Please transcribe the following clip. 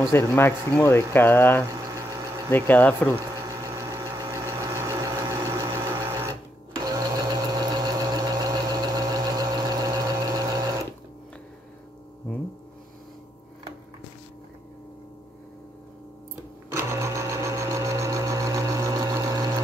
El máximo de cada fruta.